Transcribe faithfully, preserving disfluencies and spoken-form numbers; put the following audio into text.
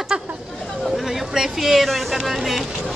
Yo prefiero el canal de...